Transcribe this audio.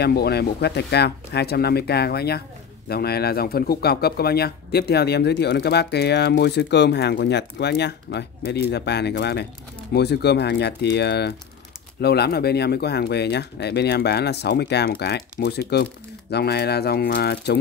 Em bộ này bộ khoét thạch cao 250k các bác nhá. Dòng này là dòng phân khúc cao cấp các bác nhá. Tiếp theo thì em giới thiệu đến các bác cái môi xới cơm hàng của Nhật các bác nhá. Đây, made in Japan này các bác này. Môi xới cơm hàng Nhật thì lâu lắm là bên em mới có hàng về nhá. Đấy, bên em bán là 60k một cái môi xới cơm. Dòng này là dòng chống.